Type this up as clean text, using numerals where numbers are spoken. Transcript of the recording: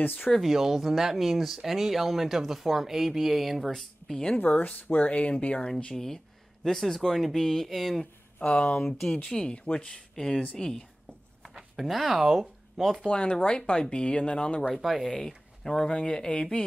Is trivial, then that means any element of the form A, B, A inverse, B inverse, where A and B are in G, this is going to be in dG, which is E. But now, multiply on the right by B and then on the right by A, and we're going to get AB.